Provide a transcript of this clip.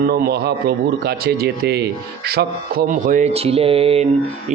মহাপ্রভুর কাছে যেতে সক্ষম হয়েছিলেন।